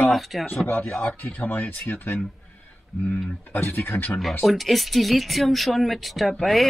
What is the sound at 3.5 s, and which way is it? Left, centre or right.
Speech, left.